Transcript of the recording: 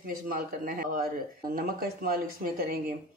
इसमें इस्तेमाल करना है और नमक का इस्तेमाल इसमें करेंगे।